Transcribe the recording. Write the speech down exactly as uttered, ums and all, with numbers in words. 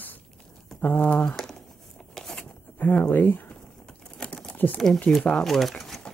Are apparently just empty with artwork.